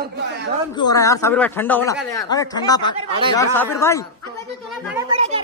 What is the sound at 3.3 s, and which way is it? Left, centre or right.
Speech, centre.